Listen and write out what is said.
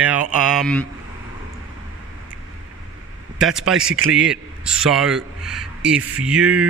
Now, that's basically it. So if you